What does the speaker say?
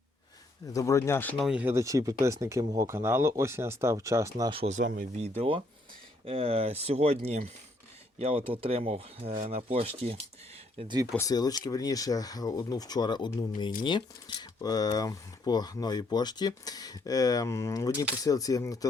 Доброго дня, шановні глядачі і підписники мого каналу. Ось і настав час нашого з вами відео. Сьогодні я от отримав на пошті дві посилочки, верніше, одну вчора, одну нині по новій пошті. В одній посилці.